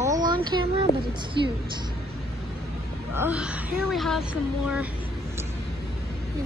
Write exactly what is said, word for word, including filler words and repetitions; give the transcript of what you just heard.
On camera, but it's huge. Uh, here we have some more.